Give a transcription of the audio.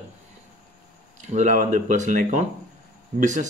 முதலாக வந்து personal account, business.